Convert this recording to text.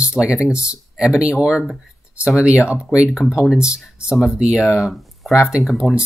Like I think it's Ebony Orb, some of the upgrade components, some of the crafting components.